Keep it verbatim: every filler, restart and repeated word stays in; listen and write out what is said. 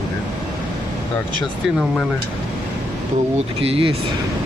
Так, частина в мене проводки є.